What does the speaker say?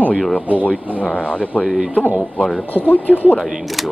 もいろいろここ、あれこれいつも我々ココイチ放題でいいんですよ。